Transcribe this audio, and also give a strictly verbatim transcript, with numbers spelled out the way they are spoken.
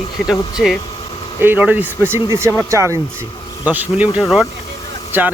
সেটা হচ্ছে এই রডের স্পেসিং দিচ্ছি আমরা চার ইঞ্চি, দশ মিলিমিটার রড চার।